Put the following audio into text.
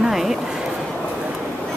Night.